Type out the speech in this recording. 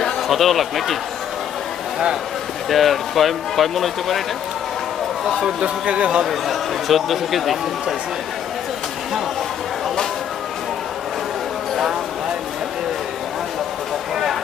17 লাখ নাকি? হ্যাঁ। এটা কয় মন হইতে পারে? এটা 1400 কেজি হবে। 1400 কেজি।